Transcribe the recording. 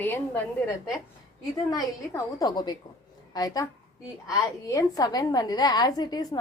ಏನು ಬಂದಿರತ್ತೆ, ಇದನ್ನ ಇಲ್ಲಿ ನಾವು ತಗೋಬೇಕು, ಆಯ್ತಾ? ಈ ಏನು 7 ಬಂದಿದೆ, as it is.